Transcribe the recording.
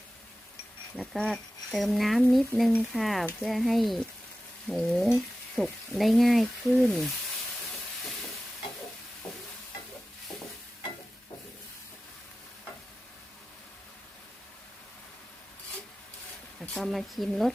แล้วก็เติมน้ำนิดนึงค่ะ เพื่อให้ หมูสุกได้ง่ายขึ้น แล้วก็มาชิมรส